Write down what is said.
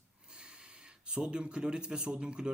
Sodyum klorit ve sodyum klorat.